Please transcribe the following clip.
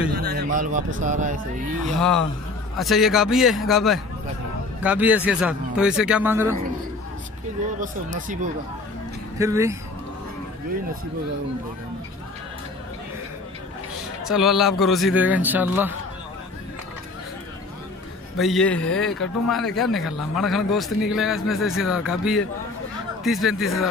ये माल वापस आ रहा है सही। हाँ अच्छा, ये गाभी है, गाभा है, गाभी है इसके साथ। तो इसे क्या मांग रहे हो? इसके जो बस नसीब होगा, फिर भी जो ही नसीब होगा वो मिलेगा। चलो अल्लाह आपको रोजी देगा इंशाअल्लाह। भाई ये है कट्टू माल है, क्या निकलना मण खण गोश्त निकलेगा इसमें से। इसके साथ गाभी है, 30-35 हज़ार।